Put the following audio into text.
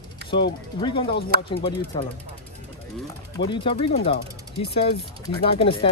So Rigondeaux's watching. What do you tell him? What do you tell Rigondeaux? He says he's not going to stand.